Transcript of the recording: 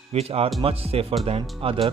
which are much safer than other.